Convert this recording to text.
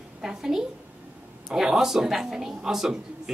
Bethany? Oh, yeah, awesome. The Bethany. Awesome.